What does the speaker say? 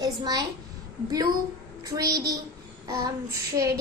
Is my blue 3D shading.